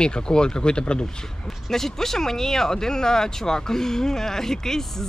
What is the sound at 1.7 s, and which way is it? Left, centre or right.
Speech, centre.